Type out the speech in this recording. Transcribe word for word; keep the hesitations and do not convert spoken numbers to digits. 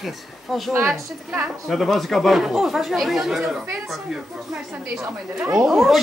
Van Zolingen. Maar Sinterklaas. Ja, daar was ik al bang voor. Oh, was u al Ik wil niet heel vervelend zijn, maar volgens mij staan deze allemaal in de rij. Oh,